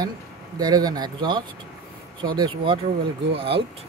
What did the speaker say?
There is an exhaust, so this water will go out.